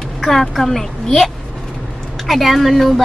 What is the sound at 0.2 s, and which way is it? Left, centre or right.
A woman's voice, centre.